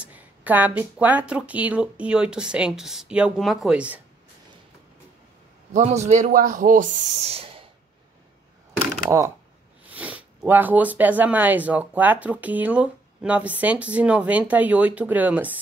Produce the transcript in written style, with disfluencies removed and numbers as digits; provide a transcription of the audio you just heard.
Cabe 4,8 kg e alguma coisa. Vamos ver o arroz. Ó, o arroz pesa mais, ó, 4 kg 998 gramas.